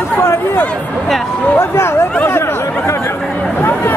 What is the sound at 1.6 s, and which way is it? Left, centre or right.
Speech, left.